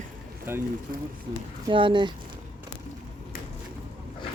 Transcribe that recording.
Sen YouTuber'sın. Yani.